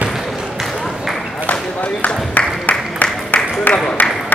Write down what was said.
Schöner Ball.